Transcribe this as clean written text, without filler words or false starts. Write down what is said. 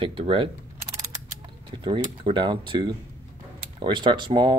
Take the red, take the green, go down to, always start small.